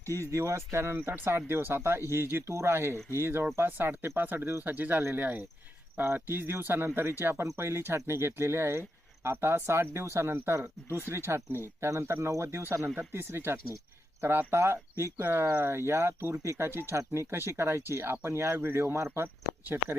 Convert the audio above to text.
30 दिवस, त्यानंतर 60 दिवस. आता ही जी तूर आहे ही जवळपास 60 ते 65 दिवसाची झालेली आहे. 30 दिवसानंतर हिची आपण पहिली छाटणी घेतलेली आहे. आता 60 दिवसानंतर दुसरी छाटणी, त्यानंतर 90 दिवसानंतर तिसरी छाटणी. तर आता या तूर पिकाची छाटणी कशी करायची आपण या व्हिडिओमार्फत शेतकरी.